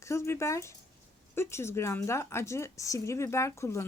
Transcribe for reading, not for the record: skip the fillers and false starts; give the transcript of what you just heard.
Kıl biber, 300 gram da acı sivri biber kullanıyorum.